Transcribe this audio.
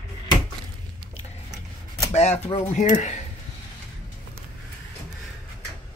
Bathroom here.